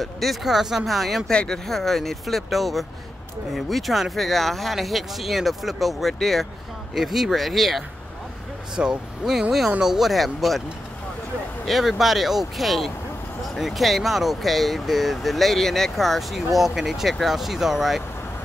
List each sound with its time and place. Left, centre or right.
0.0 s speech: centre
1.3 s speech: centre
1.7 s speech: centre
11.6 s speech: centre